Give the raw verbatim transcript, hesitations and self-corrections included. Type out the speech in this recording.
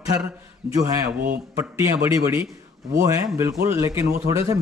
पत्थर जो हैं वो पट्टियां बड़ी बड़ी वो हैं बिल्कुल, लेकिन वो थोड़े से।